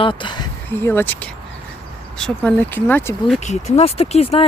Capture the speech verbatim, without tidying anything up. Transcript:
Гілочки. Щоб в мене в кімнаті були квіти. У нас такий, знаєте,